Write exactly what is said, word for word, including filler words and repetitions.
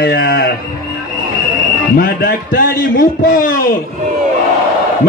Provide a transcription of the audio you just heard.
Madaktari mupo?